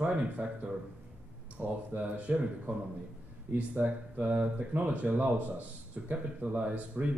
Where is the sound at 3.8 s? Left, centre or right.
Right.